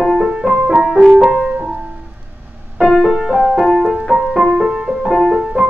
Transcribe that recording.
(no speech)